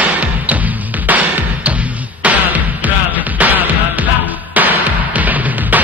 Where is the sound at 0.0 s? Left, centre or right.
Right.